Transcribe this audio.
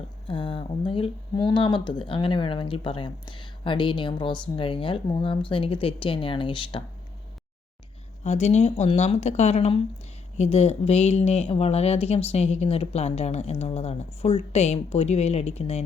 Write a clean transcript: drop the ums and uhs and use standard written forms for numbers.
ഒന്നുകിൽ മൂന്നാമത്തത്, അങ്ങനെ വേണമെങ്കിൽ പറയാം. അഡീനിയം റോസും കഴിഞ്ഞാൽ മൂന്നാമത്തത് എനിക്ക് തെറ്റി തന്നെയാണ് ഇഷ്ടം. അതിന് ഒന്നാമത്തെ കാരണം ഇത് വെയിലിനെ വളരെയധികം സ്നേഹിക്കുന്ന ഒരു പ്ലാന്റാണ് എന്നുള്ളതാണ്. ഫുൾ ടൈം പൊരി വെയിലടിക്കുന്നതിന്.